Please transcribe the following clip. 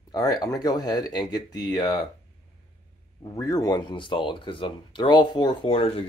All right, I'm gonna go ahead and get the rear ones installed because they're all four corners.